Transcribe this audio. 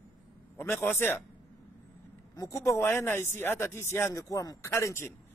Wamekosea. Mkubwa wa NIC hata DCI angekuwa Mkalenjin.